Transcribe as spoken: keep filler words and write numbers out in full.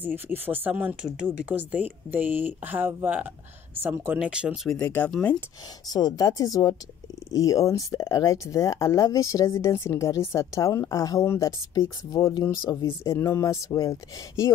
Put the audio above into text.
If, if for someone to do, because they they have uh, some connections with the government. So that is what he owns right there, a lavish residence in Garissa town, a home that speaks volumes of his enormous wealth. He